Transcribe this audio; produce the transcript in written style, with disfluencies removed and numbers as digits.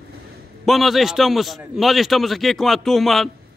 Bom, nós estamos aqui com a turma.